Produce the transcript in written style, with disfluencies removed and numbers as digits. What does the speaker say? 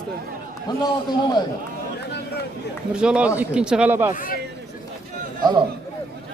Bundan ortiq bo'lmaydi. Mirjalol ikkinchi g'alabasi. Halol.